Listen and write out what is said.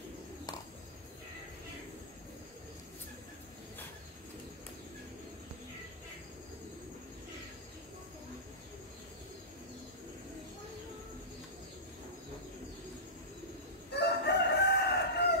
(no speech)